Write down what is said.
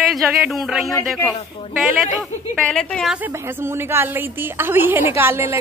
जगह ढूंढ रही हूँ। देखो पहले तो यहाँ से भैंस मुंह निकाल रही थी, अब ये निकालने लगी।